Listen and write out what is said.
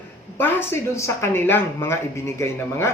Base dun sa kanilang mga ibinigay na mga